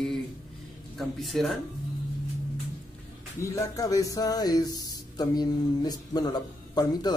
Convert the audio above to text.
Campizerán. Y la cabeza es también, bueno, la palmita de